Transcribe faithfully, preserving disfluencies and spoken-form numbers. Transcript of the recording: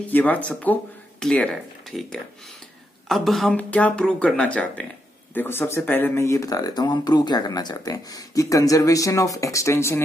ये बात सबको क्लियर है, ठीक है। अब हम क्या प्रूव करना चाहते हैं, देखो सबसे पहले मैं ये बता देता हूं हम प्रूव क्या करना चाहते हैं कि conservation of extension.